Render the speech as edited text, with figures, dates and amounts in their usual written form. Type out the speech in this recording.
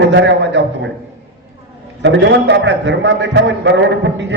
વધારે અવાજ આવતો હોય. તમે જોવો ને તો આપણા ઘરમાં બેઠા હોય ને રોડ ઉપર ડીજે.